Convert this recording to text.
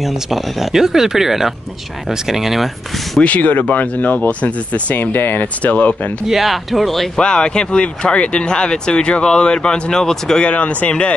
Me on the spot like that. You look really pretty right now. Nice try. I was kidding anyway. We should go to Barnes & Noble since it's the same day and it's still open. Yeah, totally. Wow, I can't believe Target didn't have it, so we drove all the way to Barnes & Noble to go get it on the same day.